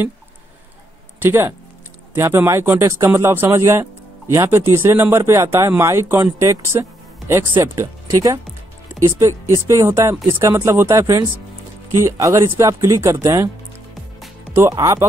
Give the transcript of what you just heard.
ठीक है, तो यहाँ पे माई कॉन्टैक्ट्स का मतलब आप समझ गए। यहाँ पे तीसरे नंबर पे आता है माई कॉन्टैक्ट्स एक्सेप्ट, ठीक है। इस पे होता है, इसका मतलब होता है फ्रेंड्स कि अगर इस पे आप क्लिक करते हैं तो आप।